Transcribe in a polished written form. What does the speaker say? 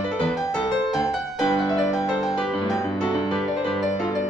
(no speech)